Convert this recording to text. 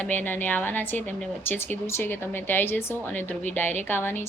બેન અને આવવાના છે, તેમને વચ્ચે જ કીધું છે કે તમે ત્યાં આવી જશો અને ધ્રુવી ડાયરેક્ટ આવવાની.